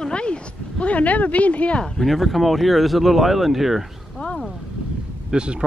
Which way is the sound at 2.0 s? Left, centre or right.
Centre.